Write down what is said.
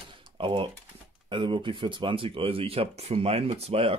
Aber also wirklich für 20 Euro. Ich habe für meinen mit zwei